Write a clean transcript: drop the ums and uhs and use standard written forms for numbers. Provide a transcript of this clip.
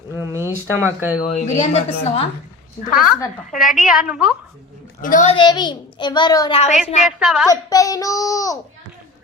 మీ ఇష్టం అక్క, ఇగో ఇవి. బిర్యానీ తెప్పిస్తున్నావా? ఇంటికి వస్తుందట. రెడీయా నువ్వు? ఇదో దేవి, ఎవరు రావాల్సిన చేస్తావా? చెప్పేను.